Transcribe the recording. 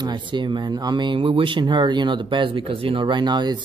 I see, man. I mean, we're wishing her, you know, the best because, you know, right now it's